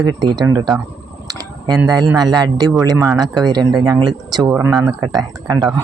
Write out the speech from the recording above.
കിട്ടിയിട്ടുണ്ട് കേട്ടോ. എന്തായാലും നല്ല അടിപൊളി മണമൊക്കെ വരുന്നുണ്ട്. ഞങ്ങൾ ചോറുണ്ണാൻ നിൽക്കട്ടെ. കണ്ടോ?